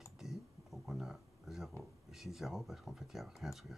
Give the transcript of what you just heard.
idée. Donc on a 0, ici 0, parce qu'en fait il n'y a rien sur.